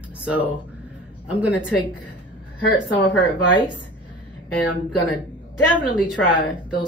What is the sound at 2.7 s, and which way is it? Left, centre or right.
Speech, centre.